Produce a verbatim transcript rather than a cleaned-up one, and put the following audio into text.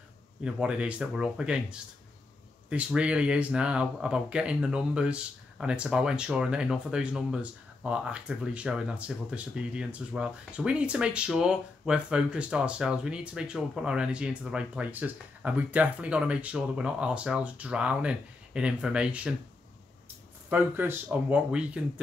you know, what it is that we're up against. This really is now about getting the numbers, and it's about ensuring that enough of those numbers are actively showing that civil disobedience as well. So we need to make sure we're focused ourselves. We need to make sure we're putting our energy into the right places, and we definitely got to make sure that we're not ourselves drowning in information. Focus on what we can do.